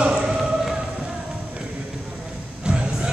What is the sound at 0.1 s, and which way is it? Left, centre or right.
Music, centre.